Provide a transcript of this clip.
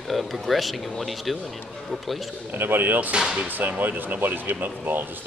Progressing in what he's doing, and we're pleased with it. And everybody else seems to be the same way, just nobody's giving up the ball. Just